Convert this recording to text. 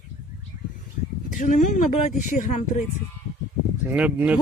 Ти що, не мог набрати ще грам 30? Не.